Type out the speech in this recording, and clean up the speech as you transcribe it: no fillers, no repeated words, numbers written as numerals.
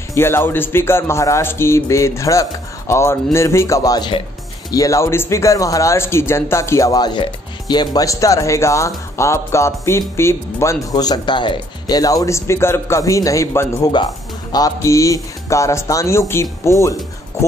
यह loud speaker Maharashtra की बेधड़क और निर्भीक आवाज है। यह लाउड स्पीकर महाराष्ट्र की जनता की आवाज है। यह बजता रहेगा, आपका पीप पीप बंद हो सकता है। यह लाउड स्पीकर कभी नहीं बंद होगा। आपकी कारस्तानियों की पोल।